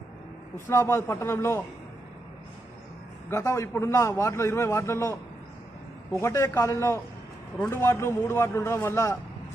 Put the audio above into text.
హుస్నాబాద్ పట్టణంలో ఇప్పుడున్న వార్డులో 20 వార్డులలో ఒకటే కాలనీలో 2 వార్డులు 3 వార్డులు ఉండడం వల్ల.